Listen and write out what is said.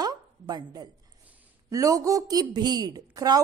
Bundle. लोगों की भीड़, क्राउड।